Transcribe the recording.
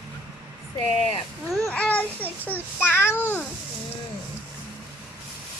แซ่บ อืมอร่อยสุดๆจัง อืม